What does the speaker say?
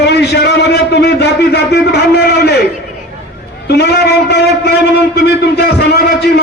परळी शहरामध्ये तुम्ही जाती जातीत भांडणं लावले. तुम्हाला बोलता येत नाही म्हणून तुम्ही तुमच्या समाजाची.